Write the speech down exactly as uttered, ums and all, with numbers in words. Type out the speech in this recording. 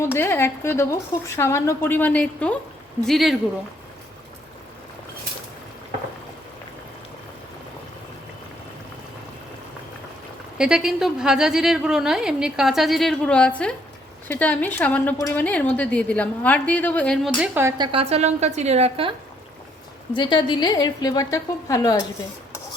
মধ্যে অ্যাড করে দেবো খুব সামান্য পরিমাণে একটু জিরের গুঁড়ো। এটা কিন্তু ভাজা জিরের গুঁড়ো নয়, এমনি কাঁচা জিরের গুঁড়ো আছে, সেটা আমি সামান্য পরিমাণে এর মধ্যে দিয়ে দিলাম। আর দিয়ে দেবো এর মধ্যে কয়েকটা কাঁচা লঙ্কা চিড়ে রাখা, যেটা দিলে এর ফ্লেভারটা খুব ভালো আসবে।